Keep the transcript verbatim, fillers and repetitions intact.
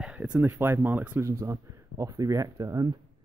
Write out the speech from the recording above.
It's in the five mile exclusion zone of the reactor, and